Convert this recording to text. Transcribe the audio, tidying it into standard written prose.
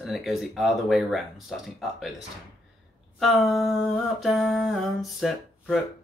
And then it goes the other way round, starting up bow this time. Up, down, separate.